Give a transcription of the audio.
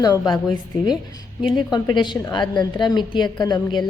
ನಾವು ಭಾಗವಹಿಸ್ತೀವಿ. ಇಲ್ಲಿ ಕಾಂಪಿಟೇಷನ್ ಆದ ನಂತರ ಮಿತಿ ಅಕ್ಕ ನಮಗೆಲ್ಲ.